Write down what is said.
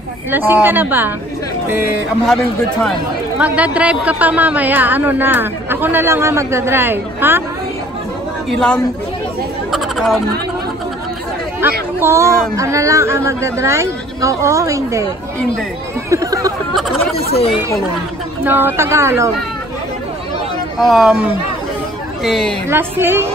Lasing ka na ba? Eh, I'm having a good time. Magda-drive ka pa mamaya. Ano na? Ako na lang ang magda-drive. Ha? Ilan, Ako, ano lang ang magda-drive? Oo, hindi. Hindi. What is olon? No, Tagalog. Eh, Lasing.